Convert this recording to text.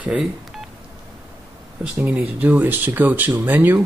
Okay. First thing you need to do is to go to Menu,